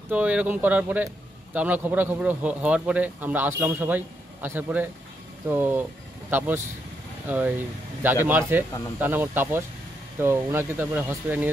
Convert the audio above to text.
তো এরকম করার পরে তো আমরা খবরাখবর হওয়ার পরে আমরা আসলাম সবাই। আসার পরে তো তাপস, ওই যাকে মারছে তার নাম তাপস, তো ওনাকে তারপরে হসপিটালে নিয়ে।